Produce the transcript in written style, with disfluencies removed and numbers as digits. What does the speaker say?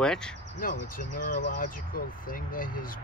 Twitch? No, it's a neurological thing that his